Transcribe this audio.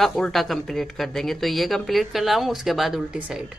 उल्टा कंप्लीट कर देंगे। तो ये कंप्लीट कर लाऊं, उसके बाद उल्टी साइड।